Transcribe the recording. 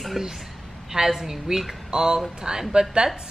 Has me weak all the time, but that's